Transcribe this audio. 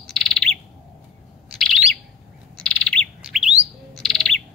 (no speech)